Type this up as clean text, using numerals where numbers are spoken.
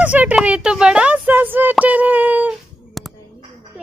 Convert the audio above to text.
Sweater, ये तो बड़ा सा स्वेटर है।